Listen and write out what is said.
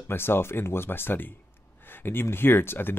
Myself in was my study, and even here I did.